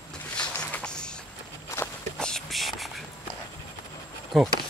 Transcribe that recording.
Go.